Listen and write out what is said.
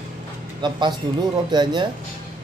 Lepas dulu rodanya.